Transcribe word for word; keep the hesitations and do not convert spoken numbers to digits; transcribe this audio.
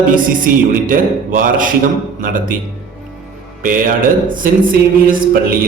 B C C unit വാർഷികം നടത്തി. Peyad saint Xavier's പള്ളിയിൽ.